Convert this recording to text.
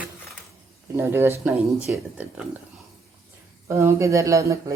പിന്നെ ഒരു കഷ്ണം ഇഞ്ചി എടുത്തിട്ടുണ്ട്. അപ്പോൾ നമുക്കിതെല്ലാം ഒന്ന് ക്ലീൻ.